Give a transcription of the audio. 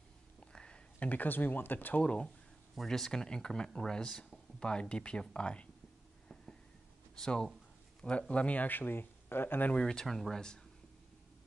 And because we want the total, we're just going to increment res by dp of I. So let me actually, and then we return res.